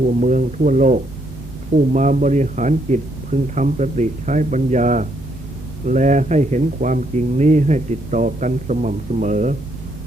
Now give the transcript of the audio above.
ทั่วเมืองทั่วโลก ผู้มาบริหารจิตพึงทำสติใช้ปัญญา แลให้เห็นความจริงนี้ให้ติดต่อกันสม่ำเสมอ